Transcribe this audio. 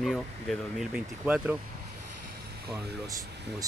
De 2024 con los